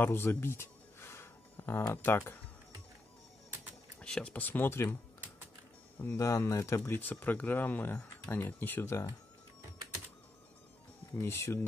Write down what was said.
Забить. Так. Сейчас посмотрим. Данная таблица программы. А нет, не сюда. Не сюда.